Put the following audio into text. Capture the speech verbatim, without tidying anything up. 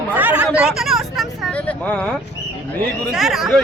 Sir, అట్లయితేనే వస్తాం sir. మా మీ గురించి.